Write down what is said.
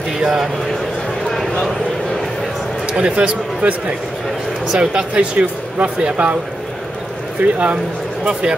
the first click. So that takes you roughly about